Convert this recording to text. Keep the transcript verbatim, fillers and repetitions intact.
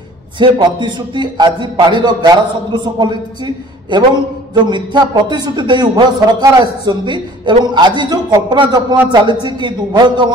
ସେ ପ୍ରତିଶ୍ରୁତି ଆଜି ପାଣିର ଗାର ସଦୃଶ ପଡ଼ିଛି ଏବଂ ଯେଉଁ ମିଥ୍ୟା ପ୍ରତିଶ୍ରୁତି ଦେଇ ଉଭୟ ସରକାର ଆସିଛନ୍ତି ଏବଂ ଆଜି ଯେଉଁ କଳ୍ପନା ଜଳ୍ପନା ଚାଲିଛି କି ଉଭୟଙ୍କ।